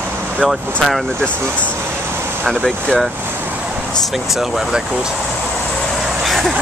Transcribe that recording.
The Eiffel Tower in the distance, and a big sphincter, whatever they're called.